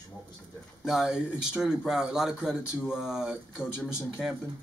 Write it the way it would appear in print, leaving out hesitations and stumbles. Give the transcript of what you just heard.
What was the difference? No, extremely proud. A lot of credit to Coach Emerson Campen.